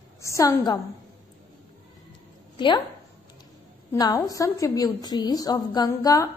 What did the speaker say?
Sangam. Clear? Now some tributaries of Ganga